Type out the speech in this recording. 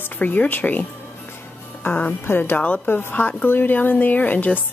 For your tree. Put a dollop of hot glue down in there and just